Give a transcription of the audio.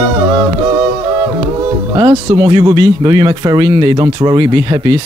Ah, ce bon vieux Bobby, Bobby McFerrin et Don't Worry, Be Happy.